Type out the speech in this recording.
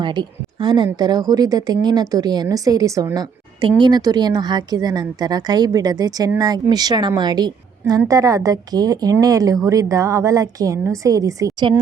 ಮಾಡಿ. ಆನಂತರ ಹುರಿದ ತೆಂಗಿನ ತುರಿಯನ್ನು ಸೇರಿಸೋಣ. ತೆಂಗಿನ ತುರಿಯನ್ನು ಹಾಕಿದ ನಂತರ ಕೈ ಬಿಡದೆ ಚೆನ್ನಾಗಿ ಮಿಶ್ರಣ ಮಾಡಿ. ನಂತರ ಅದಕ್ಕೆ ಎಣ್ಣೆಯಲ್ಲಿ ಹುರಿದ ಅವಲಕ್ಕಿಯನ್ನು ಸೇರಿಸಿ.